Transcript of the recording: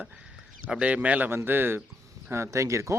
அப்படியே மேலே வந்து தேங்கியிருக்கும்.